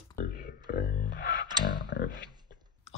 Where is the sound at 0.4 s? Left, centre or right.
Left.